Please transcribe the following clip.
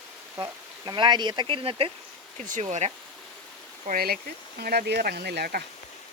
അപ്പോൾ നമ്മൾ അരിയത്തൊക്കെ ഇരുന്നിട്ട് തിരിച്ചു പോരാ. പുഴയിലേക്ക് അങ്ങോട്ട് അധികം ഇറങ്ങുന്നില്ല കേട്ടോ.